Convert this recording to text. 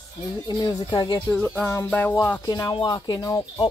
The music I get by walking and walking up.